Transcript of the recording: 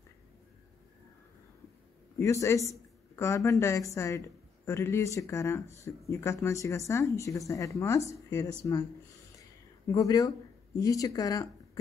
یُس أسۍ کاربن ڈاے آکسایڈ رِلیٖز چھِ کران، یہِ کَتھ منٛز چھِ گژھان؟ یہِ چھِ گژھان ایٹماسفیرَس منٛز۔ گوٚبریو، یہِ چھِ کران۔